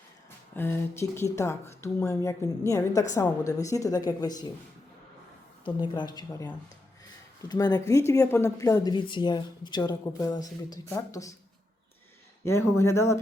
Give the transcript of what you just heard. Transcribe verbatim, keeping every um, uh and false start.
Е, тільки так, думаємо, як він. Ні, він так само буде висіти, так як висів. То найкращий варіант. Тут в мене квітів я понакупляла. Дивіться, я вчора купила собі той кактус. Я його виглядала.